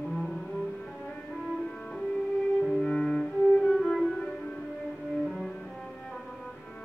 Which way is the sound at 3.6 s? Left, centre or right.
Centre.